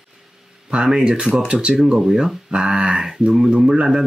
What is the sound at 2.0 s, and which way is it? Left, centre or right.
Speech, centre.